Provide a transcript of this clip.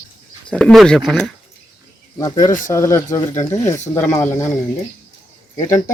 సరే, మీరు చెప్పండి. నా పేరు సాదుల జోగిరెడ్డి అండి, సుందరమ్మ వాళ్ళ నాన్ననండి. ఏంటంటే.